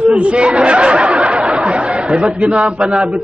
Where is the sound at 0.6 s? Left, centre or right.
Right.